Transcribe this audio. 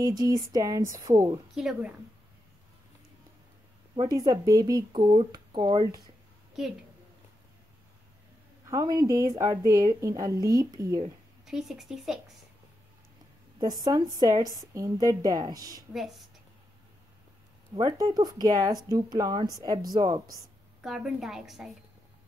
Kg stands for? Kilogram. What is a baby goat called? Kid. How many days are there in a leap year? 366. The sun sets in the dash. West. What type of gas do plants absorb? Carbon dioxide.